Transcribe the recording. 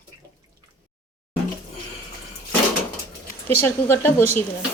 Pressure কুকারটা বসিয়ে দিলাম।